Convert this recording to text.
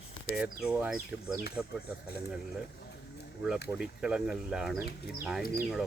ക്ഷേത്രവുമായിട്ട് ബന്ധപ്പെട്ട സ്ഥലങ്ങളിൽ ഉള്ള പൊടിക്കളങ്ങളിലാണ് ഈ ധാന്യങ്ങളൊക്കെ.